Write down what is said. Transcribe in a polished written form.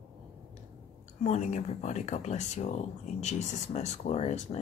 Morning, everybody. God bless you all in Jesus' most glorious name.